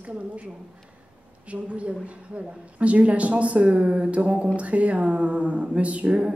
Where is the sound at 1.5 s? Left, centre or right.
Right.